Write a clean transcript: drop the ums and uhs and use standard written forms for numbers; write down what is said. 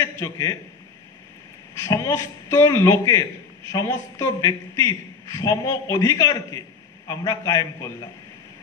চোখে সমস্ত লোকের, সমস্ত ব্যক্তির সম অধিকারকে আমরা কায়েম করলাম।